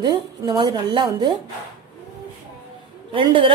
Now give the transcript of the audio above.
இந்த மாதிரி நல்லா வந்து 2 தடவை.